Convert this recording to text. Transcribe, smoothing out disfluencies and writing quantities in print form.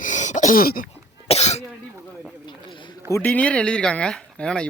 குடிநீர் எழுதியிருக்காங்க. ஏன்னா.